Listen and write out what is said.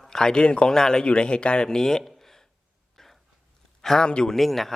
ใครที่เล่นกองหน้าแล้วอยู่ในเหตุการณ์แบบนี้ ห้ามอยู่นิ่งนะครับ